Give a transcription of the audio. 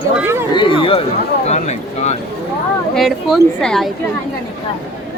Headphones आहे I think.